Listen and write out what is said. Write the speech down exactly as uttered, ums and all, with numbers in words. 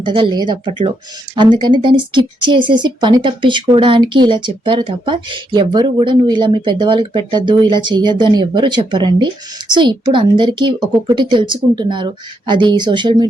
అంతగా లేదు అప్పట్లో. అందుకని దాన్ని స్కిప్ చేసేసి పని తప్పించుకోవడానికి ఇలా చెప్పారు తప్ప, ఎవ్వరు కూడా నువ్వు ఇలా మీ పెద్దవాళ్ళకి పెట్టద్దు, ఇలా చెయ్యొద్దు అని ఎవ్వరు చెప్పరండి. సో ఇప్పుడు అందరికీ ఒక్కొక్కటి తెలుసుకుంటున్నారు. అది సోషల్ మీడియా.